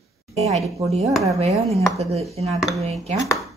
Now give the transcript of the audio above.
അരിപ്പൊടിയോ റവയോ നിങ്ങൾക്കിത് ഇതിനകത്ത് ഉപയോഗിക്കാം.